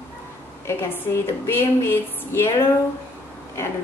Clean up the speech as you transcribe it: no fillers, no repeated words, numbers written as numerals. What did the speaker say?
You can see the beam is yellow and